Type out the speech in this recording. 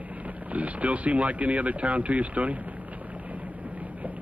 Does it still seem like any other town to you, Stoney?